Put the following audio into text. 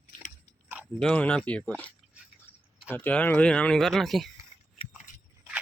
ભેહું ના પીએ કોઈ. અત્યારે બધી નામણી કરી નાખી.